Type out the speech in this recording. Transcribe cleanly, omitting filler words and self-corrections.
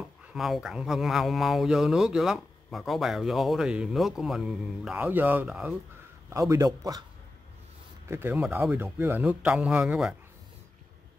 Mau cặn phân, mau mau dơ nước dữ lắm. Mà có bèo vô thì nước của mình đỡ dơ, đỡ bị đục á. Cái kiểu mà đỡ bị đục với lại nước trong hơn các bạn.